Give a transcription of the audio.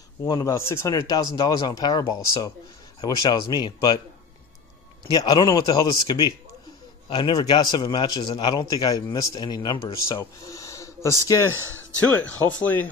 Won about $600,000 on Powerball, so I wish that was me. But yeah, I don't know what the hell this could be. I've never got 7 matches, and I don't think I missed any numbers. So let's get to it. Hopefully.